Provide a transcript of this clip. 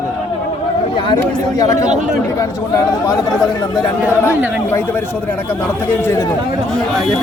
ഈ ആരോഗ്യസ്ഥിതി അടക്കം ചൂണ്ടിക്കാണിച്ചുകൊണ്ടാണ് വാദപ്രതിവാദങ്ങൾ നടന്നത്. 2 തവണ വൈദ്യപരിശോധന അടക്കം നടത്തുകയും ചെയ്തിരുന്നു. ഈ